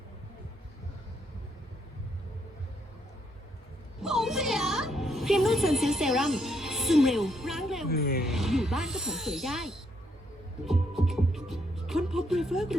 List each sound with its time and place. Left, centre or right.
4.0 s music: centre
7.9 s speech: left
8.2 s speech: centre
10.7 s music: centre